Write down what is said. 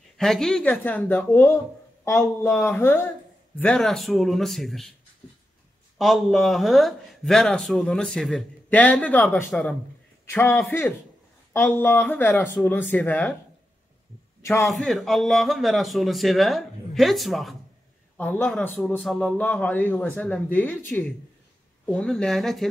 Həqiqətən də o Allahı və Rəsulunu sevir. Allahı və Rəsulunu sevir. Dəyərli qardaşlarım, kafir Allahı və Rəsulunu sevər? Kafir Allahın və Rəsulunu sevər? Heç vaxt. Allah Rəsulu sallallahu aleyhi və səlləm deyir ki, onu lənət.